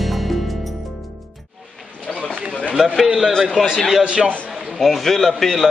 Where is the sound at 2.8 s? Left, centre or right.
Centre.